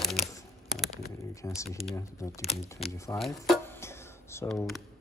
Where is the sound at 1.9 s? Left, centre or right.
Centre.